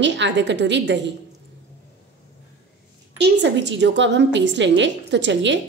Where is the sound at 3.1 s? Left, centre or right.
Right.